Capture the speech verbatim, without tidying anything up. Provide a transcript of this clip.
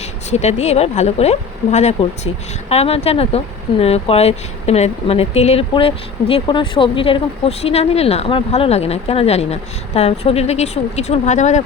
সেটা দিয়ে এবার ভালো করে ভাজা করছি। আর আমার জানো তো কড়াই মানে মানে তেলের উপরে যে কোনো সবজিটা এরকম কষিয়ে না নিলে না আমার ভালো লাগে না, কেন জানি না। তা সবজিটা কি কিছুক্ষণ ভাজা ভাজা।